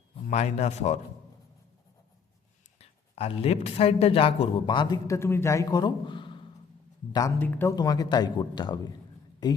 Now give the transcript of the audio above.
Minus হর। আর left সাইডটা যা করবো, বাঁ দিকটা তুমি যাই করো, ডান দিকটাও তোমাকে তাই করতে হবে। এই।